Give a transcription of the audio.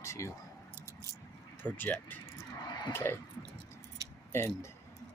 To project. Okay. And